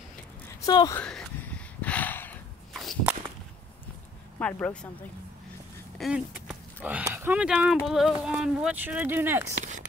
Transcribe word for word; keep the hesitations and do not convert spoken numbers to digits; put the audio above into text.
So, might have broke something. And comment down below on what should I do next.